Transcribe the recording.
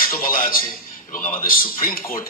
বলা আছে এবং আমাদের সুপ্রিম কোর্ট।